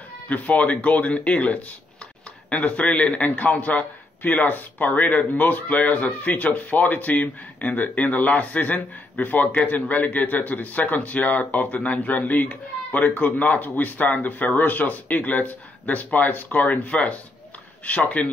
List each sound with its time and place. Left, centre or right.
0.3 s speech: left
16.9 s speech: left